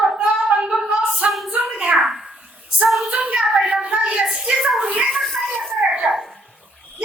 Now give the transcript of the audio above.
होतं बंधूंनो, समजून घ्या, समजून घ्या. पहिल्यांदा एसटीचा उल्लेखच नाही आहे सर याच्यात.